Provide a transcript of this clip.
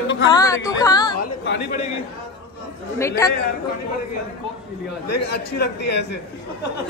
हाँ तू खा, खानी पड़ेगी। मीठा। देख अच्छी लगती है ऐसे।